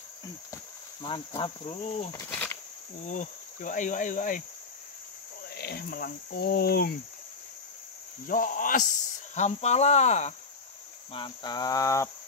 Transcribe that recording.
Mantap, bro. Yo ayo ayo ayo. Weh, melengkung. Yos, hampala. Mantap.